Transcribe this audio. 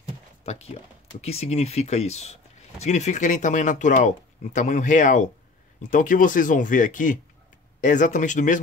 Tá aqui, ó. O que significa isso? Significa que ele é em tamanho natural, em tamanho real. Então o que vocês vão ver aqui é exatamente do mesmo